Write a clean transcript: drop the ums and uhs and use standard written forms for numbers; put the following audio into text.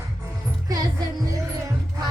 Kazanırım.